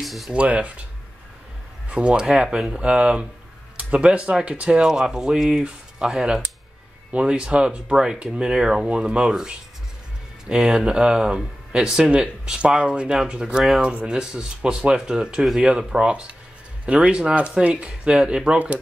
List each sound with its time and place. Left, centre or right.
0.0 s speech: centre
0.3 s speech: right
1.9 s speech: right
16.8 s speech: right